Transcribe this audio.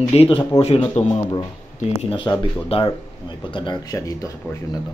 Dito sa portion na to mga bro, ito yung sinasabi ko, dark. May pagka-dark siya dito sa portion na to.